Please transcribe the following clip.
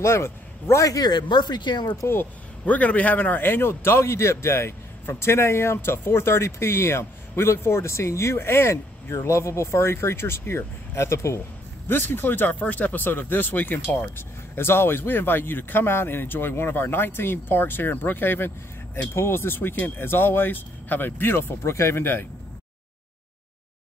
11th, right here at Murphy Candler Pool, we're going to be having our annual Doggy Dip Day from 10 a.m. to 4:30 p.m. We look forward to seeing you and your lovable furry creatures here at the pool. This concludes our first episode of This Week in Parks. As always, we invite you to come out and enjoy one of our 19 parks here in Brookhaven and pools this weekend. As always, have a beautiful Brookhaven day.